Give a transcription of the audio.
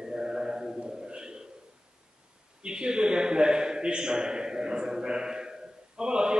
Lehetünk Budapestről. Itt jövögetnek és mentegetnek az emberek. Ha valaki